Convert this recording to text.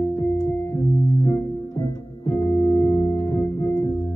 (no speech)